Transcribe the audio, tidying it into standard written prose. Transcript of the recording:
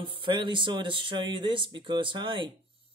I'm fairly sorry to show you this because, hey,